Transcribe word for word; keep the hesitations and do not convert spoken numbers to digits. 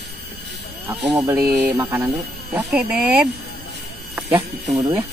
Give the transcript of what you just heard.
Aku mau beli makanan dulu. Ya. Oke, Beb. Ya, tunggu dulu ya.